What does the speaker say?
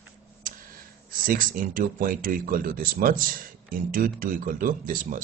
6 into 0.2 equal to this much into 2 equal to this much.